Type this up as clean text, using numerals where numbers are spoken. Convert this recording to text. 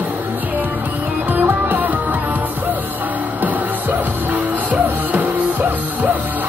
Yeah, the ABYMOS. Sheesh, sheesh, sheesh, sheesh.